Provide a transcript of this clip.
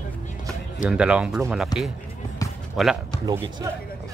Yung dalawang blue malaki. Wala, lugi sila.